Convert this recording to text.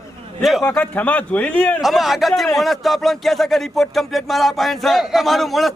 એક વખત ખેમા જોઈ લઈએ ને. આમાં આગળથી માણસ તો આપણને કહે છે કે રિપોર્ટ કમ્પ્લીટ મારા પાસે છે. તમારું માણસ.